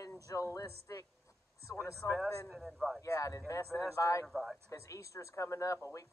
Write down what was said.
Evangelistic sort of something. And invite. Yeah, an invest and invite. Because Easter's coming up a week.